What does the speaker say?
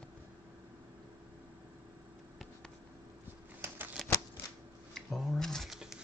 All right.